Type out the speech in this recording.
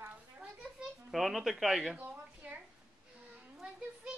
Pero no te caiga. Go up here.